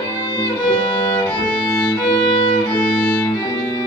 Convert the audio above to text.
(no speech)